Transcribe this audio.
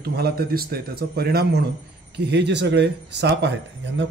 तुम्हाला ते दिसतंय त्याचा परिणाम म्हणून की हे जे सगळे साप आहेत यांना.